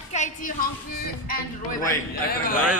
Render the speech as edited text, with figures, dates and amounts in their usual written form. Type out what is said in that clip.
Katie, Hanku and Roy. Roy.